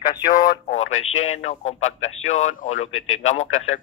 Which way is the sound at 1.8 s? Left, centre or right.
Left.